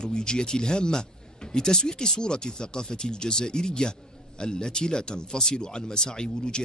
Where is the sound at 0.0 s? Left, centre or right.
Left.